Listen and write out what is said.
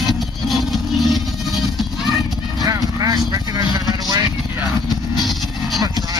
Now, the Mac recognizes that right away. Yeah. I'm gonna try.